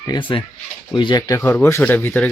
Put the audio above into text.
ঠিক আছে, ওই যে একটা খরগোশ, ওটা ভিতরে।